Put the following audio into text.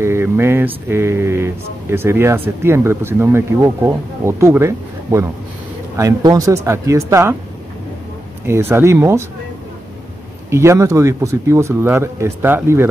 Mes sería septiembre, pues si no me equivoco, octubre. Bueno, entonces aquí está, salimos y ya nuestro dispositivo celular está liberado.